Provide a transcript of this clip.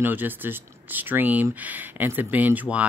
Just to stream and to binge watch.